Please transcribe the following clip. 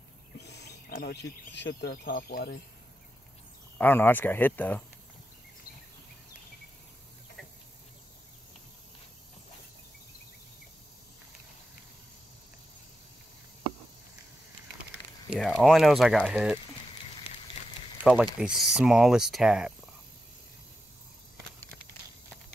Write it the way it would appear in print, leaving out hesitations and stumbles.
I know what you should throw top water. I don't know, I just got hit though. Yeah, all I know is I got hit. Felt like the smallest tap.